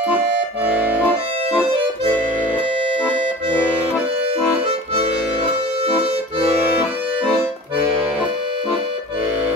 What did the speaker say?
(no speech)